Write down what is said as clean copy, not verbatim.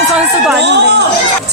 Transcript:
선수도 아닌데.